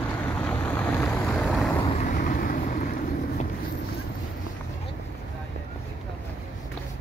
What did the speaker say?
(no speech)